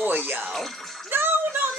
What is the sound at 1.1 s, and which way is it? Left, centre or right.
Music, right.